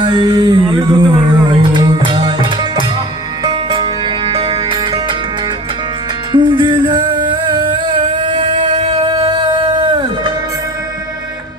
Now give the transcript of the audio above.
দিলে।